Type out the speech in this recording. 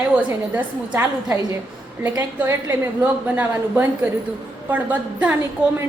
આવ્યો છે ને 10મું ચાલુ થાય છે, એટલે કંઈક તો એટલે મેં બ્લોગ બનાવવાનું બંધ કર્યું હતું. પણ બધાની કોમેન્ટ.